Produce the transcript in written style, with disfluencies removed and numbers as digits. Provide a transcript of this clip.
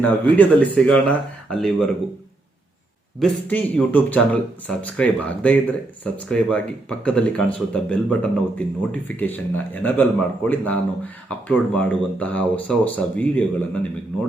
ವಿಡಿಯೋದಲ್ಲಿ ಸಿಗೋಣ. ಅಲ್ಲಿವರೆಗೂ bestie YouTube channel subscribe ಆಗದೇ ಇದ್ದರೆ ಸಬ್ಸ್ಕ್ರೈಬ್ ಆಗಿ, ಪಕ್ಕದಲ್ಲಿ ಕಾಣಿಸುವಂಥ ಬೆಲ್ ಬಟನ್ನ ಒತ್ತಿ ನೋಟಿಫಿಕೇಷನ್ನ ಎನಬಲ್ ಮಾಡ್ಕೊಳ್ಳಿ. ನಾನು ಅಪ್ಲೋಡ್ ಮಾಡುವಂತಹ ಹೊಸ ಹೊಸ ವಿಡಿಯೋಗಳನ್ನು ನಿಮಗೆ.